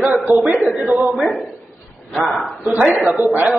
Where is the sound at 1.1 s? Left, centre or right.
Centre.